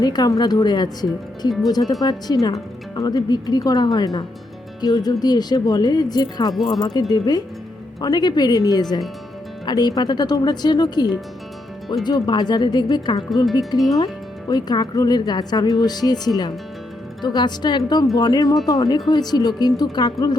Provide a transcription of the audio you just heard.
অনেক আমরা ধরে আছে, ঠিক বোঝাতে পারছি না, আমাদের বিক্রি করা হয় না। কেউ যদি এসে বলে যে খাবো আমাকে দেবে, অনেকে পেরে নিয়ে যায়। আর এই পাতাটা তোমরা চেনো কি? ওই যে বাজারে দেখবে কাঁকরোল বিক্রি হয়, ওই কাঁকরোলের গাছ আমি বসিয়েছিলাম। তো গাছটা একদম বনের মতো অনেক হয়েছিল, কিন্তু কাঁকরোল।